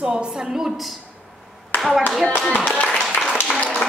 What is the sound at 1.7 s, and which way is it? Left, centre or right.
Clapping, left.